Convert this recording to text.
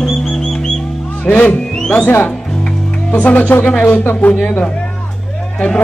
Sí, gracias. Estos son los shows que me gustan, puñetas.